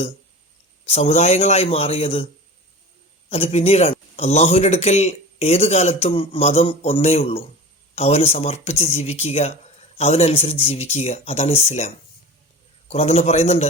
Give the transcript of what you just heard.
സമുദായങ്ങളായി മാറിയത് അത് പിന്നീടാണ്. അള്ളാഹുവിന്റെ അടുക്കൽ ഏതു കാലത്തും മതം ഒന്നേ ഉള്ളൂ. അവന് സമർപ്പിച്ച് ജീവിക്കുക, അവനനുസരിച്ച് ജീവിക്കുക, അതാണ് ഇസ്ലാം. ഖുർആൻ തന്നെ പറയുന്നുണ്ട്.